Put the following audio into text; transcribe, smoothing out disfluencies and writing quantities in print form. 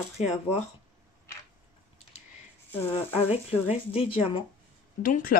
Après avoir avec le reste des diamants. Donc là.